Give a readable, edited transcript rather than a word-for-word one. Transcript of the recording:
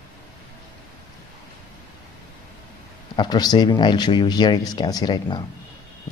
After saving, I'll show you. Here you can see right now.